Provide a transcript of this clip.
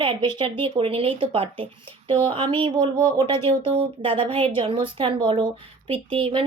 অ্যাডভেস্টার দিয়ে করে নিলেই তো পারতে। তো আমি বলবো ওটা যেহেতু দাদাভাইয়ের জন্মস্থান বলো, মানে।